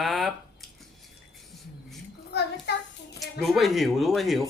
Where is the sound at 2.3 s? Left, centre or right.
Left.